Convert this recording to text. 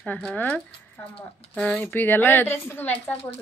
ஆஹா. ஆமா. இப்போ இதெல்லாம் ட்ரெஸ்ஸுக்கு மேட்சா போட்டு.